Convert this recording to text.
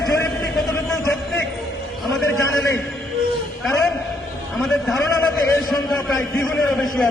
জরিপটি কতটুকু যৌক্তিক আমাদের জানা নেই, কারণ আমাদের ধারণা মতে এর সংখ্যা প্রায় দ্বিগুণেরও বেশি।